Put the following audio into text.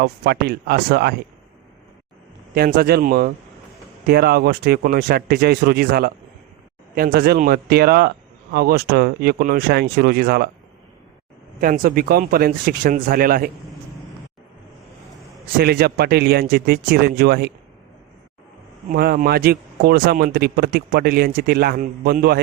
पाटील असं आहे. त्यांचा जन्म 13 ऑगस्ट 1948 रोजी झाला. त्यांचा जन्म 13 ऑगस्ट 1980 रोजी झाला. त्यांचं BComपर्यंत शिक्षण झालेलं आहे. शैलजा पाटील यांचे ते चिरंजीव आहे. माजी कोळसा मंत्री प्रतीक पाटील यांचे ते लहान बंधू आहे.